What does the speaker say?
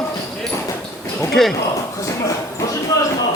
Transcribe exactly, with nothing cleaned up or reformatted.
오케이. 거짓말. 거짓말하지 마.